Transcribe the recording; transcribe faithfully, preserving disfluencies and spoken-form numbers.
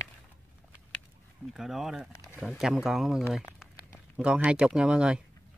Cỡ đó đó. Cỡ trăm con đó mọi người. Con hai chục nha mọi người.